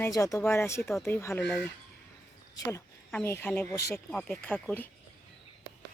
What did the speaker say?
যতবার আসি ততই ভালো লাগে। চলো আমি এখানে বসে অপেক্ষা করি।